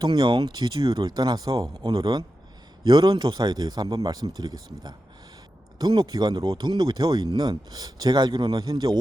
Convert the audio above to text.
대통령 지지율을 떠나서 오늘은 여론조사에 대해서 한번 말씀드리겠습니다. 등록기관으로 등록이 되어 있는, 제가 알기로는 현재